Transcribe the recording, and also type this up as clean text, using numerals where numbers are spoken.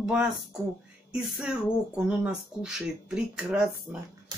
Колбаску и сырок он у нас кушает прекрасно.